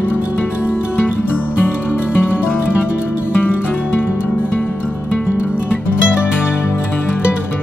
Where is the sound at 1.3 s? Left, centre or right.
Left.